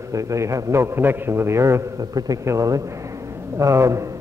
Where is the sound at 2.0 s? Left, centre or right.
Right.